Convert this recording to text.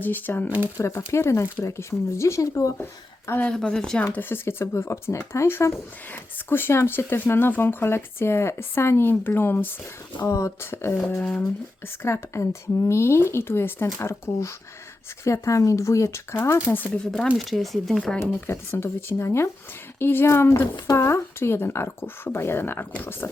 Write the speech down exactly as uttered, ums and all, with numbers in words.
dwadzieścia na niektóre papiery, na niektóre jakieś minus dziesięć było, ale chyba wzięłam te wszystkie, co były w opcji najtańsze. Skusiłam się też na nową kolekcję Sunny Blooms od ym, Scrap and Me i tu jest ten arkusz z kwiatami dwójeczka, ten sobie wybrałam, jeszcze jest jedynka, inne kwiaty są do wycinania. I wzięłam dwa, czy jeden arkusz, chyba jeden arkusz ostatecznie.